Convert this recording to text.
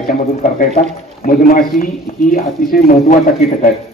याच्यामधून करता येतात. मधमाशी ही अतिशय महत्वाचा कीटक आहे.